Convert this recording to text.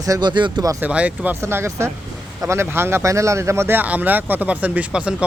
গতিও একটু বাড়ছে ভাই, একটু বাড়ছে না আগের স্যার? তার মানে ভাঙ্গা প্যানেল আর এটার মধ্যে আমরা কত পার্সেন্ট, 20% কম।